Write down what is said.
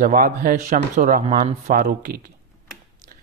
जवाब है शम्सुर रहमान फ़ारूकी की।